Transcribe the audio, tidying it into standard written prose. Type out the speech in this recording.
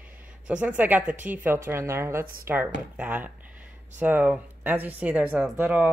So since I got the tea filter in there, let's start with that. So as you see, there's a little